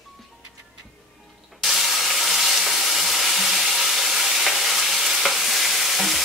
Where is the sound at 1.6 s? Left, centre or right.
Centre.